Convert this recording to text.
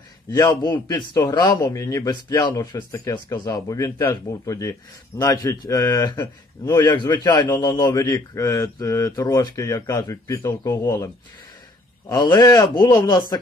Я був під 100 грамом і ніби сп'яно щось таке сказав, бо він теж був тоді, значить, ну, як звичайно, на Новий рік трошки, як кажуть, під алкоголем. Але була в нас така.